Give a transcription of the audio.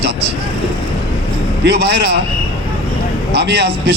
যাচ্ছি। প্রিয় ভাইরা, আমি আজ।